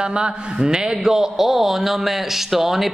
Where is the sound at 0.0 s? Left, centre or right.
Right.